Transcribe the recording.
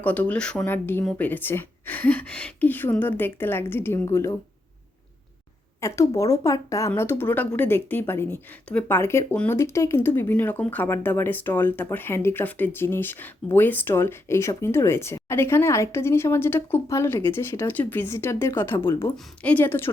কতগুলো সোনার ডিমও পেরেছে, কি সুন্দর দেখতে লাগছে ডিমগুলো। এত বড় পার্কটা আমরা তো পুরোটা ঘুরে দেখতেই পারিনি, তবে পার্কের অন্য দিকটায় কিন্তু বিভিন্ন রকম খাবার দাবারের স্টল, তারপর হ্যান্ডিক্রাফটের জিনিস, বইয়ের স্টল, এইসব কিন্তু রয়েছে। আর এখানে আরেকটা জিনিস আমার যেটা খুব ভালো লেগেছে সেটা হচ্ছে ভিজিটারদের কথা বলবো। এই যে এত ছোট